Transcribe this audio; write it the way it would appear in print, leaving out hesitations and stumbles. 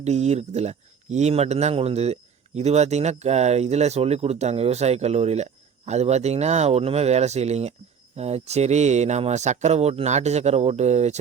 ஈ இருக்குதுல்ல, ஈ மட்டும்தான் விழுந்தது. இது பார்த்திங்கன்னா இதில் சொல்லி கொடுத்தாங்க விவசாய கல்லூரியில். அது பார்த்திங்கன்னா ஒன்றுமே வேலை செய்யலைங்க. சரி, நம்ம சர்க்கரை போட்டு, நாட்டு சர்க்கரை போட்டு வச்சு.